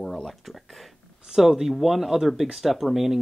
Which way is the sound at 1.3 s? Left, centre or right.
Centre.